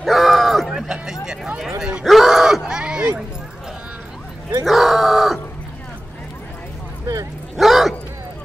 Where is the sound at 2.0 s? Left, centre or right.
Centre.